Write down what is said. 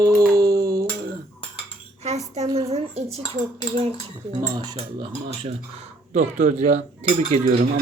Hastamızın içi çok güzel çıkıyor. Maşallah maşallah. Doktorca tebrik ediyorum.